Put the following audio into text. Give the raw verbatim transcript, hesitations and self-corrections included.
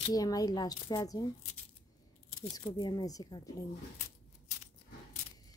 ये हमारी लास्ट प्याज है, इसको भी हम ऐसे काट लेंगे।